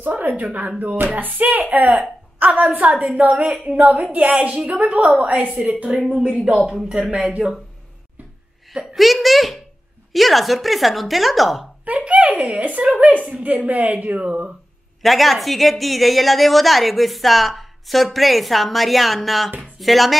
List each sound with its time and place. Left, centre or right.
0.4 s a woman's voice: right
6.1 s speech: right
8.9 s a woman's voice: centre
11.8 s a woman's voice: right
15.0 s a woman's voice: centre